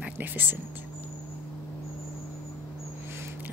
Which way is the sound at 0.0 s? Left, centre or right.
Right.